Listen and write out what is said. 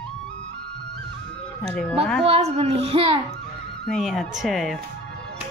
अरे वाह, बकवास बनी है। नहीं, अच्छा है।